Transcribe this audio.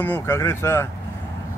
Как говорится,